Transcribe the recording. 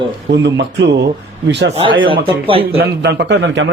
ಒಂದು ಮಕ್ಕಳು ವಿಷ ಸಾಯೋ ಮಕ್ಕಳು. ನನ್ನ ಪಕ್ಕ ನನ್ನ ಕ್ಯಾಮ್ರಾ.